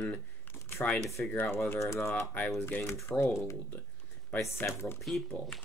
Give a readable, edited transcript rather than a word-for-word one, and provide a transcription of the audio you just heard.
Trying to figure out whether or not I was getting trolled by several people.